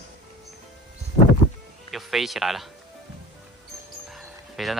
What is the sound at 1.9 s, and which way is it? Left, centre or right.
Speech, centre.